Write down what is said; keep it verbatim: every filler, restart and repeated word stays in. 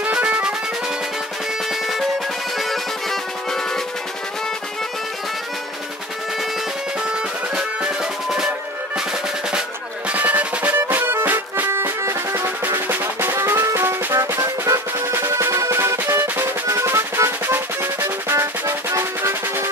(no speech)